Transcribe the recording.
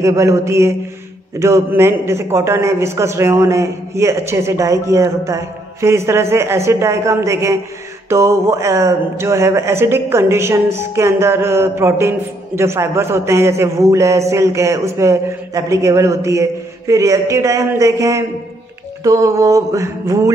होती है। जो मेन जैसे कॉटन है, विस्कस रेयोन है, ये अच्छे से डाई किया जा सकता है। फिर इस तरह से एसिड डाई का हम देखें तो वो जो है एसिडिक कंडीशंस के अंदर प्रोटीन जो फाइबर्स होते हैं जैसे वूल है, सिल्क है, उस पर एप्लीकेबल होती है। फिर रिएक्टिव डाई हम देखें तो वो वूल।